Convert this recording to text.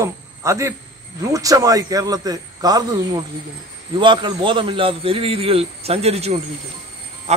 അതിരൂക്ഷമായി കേരളത്തെ കാർന്നു നിന്നുകൊണ്ടിരിക്കുന്നു. യുവാക്കൾ ബോധമില്ലാതെ തെരുവീതികളിൽ സഞ്ചരിച്ചുകൊണ്ടിരിക്കുന്നു.